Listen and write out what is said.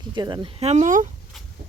কি কে জানে। হ্যাঁ মো।